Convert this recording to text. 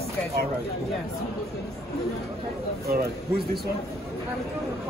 All right. Yes. All right. Who's this one?